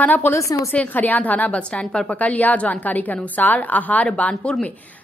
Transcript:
थाना पुलिस ने उसे खरियान थाना बस स्टैंड पर पकड़ लिया। जानकारी के अनुसार आहार बानपुर में